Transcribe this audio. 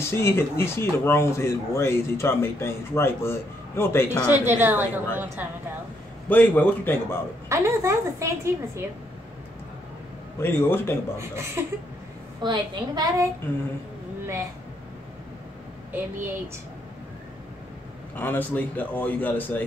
See the wrongs in his ways. He try to make things right, but it don't take time. He should did that like a long time ago. But anyway, what you think about it? I know that was the same team as you. But anyway, what you think about it though? What I think about it? Mm-hmm. Meh. MEH. Honestly, that's all you gotta say.